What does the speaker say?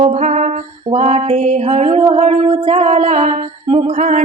शोभा. वाटे हळूहळू चाला मुखा.